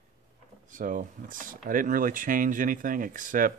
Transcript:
So I didn't really change anything except